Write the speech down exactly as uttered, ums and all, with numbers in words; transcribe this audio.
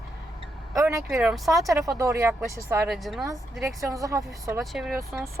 Örnek veriyorum, sağ tarafa doğru yaklaşırsa aracınız direksiyonunuzu hafif sola çeviriyorsunuz.